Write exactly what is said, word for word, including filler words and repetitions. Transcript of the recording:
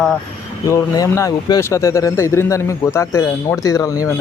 ಇವ್ರ ನೇಮ್ನ ಉಪಯೋಗಿಸ್ಕೊತಾ ಇದ್ದಾರೆ ಅಂತ ಇದರಿಂದ ನಿಮಗೆ ಗೊತ್ತಾಗ್ತಾ ಇದೆ. ನೋಡ್ತಿದ್ರಲ್ಲ ನೀವೇ.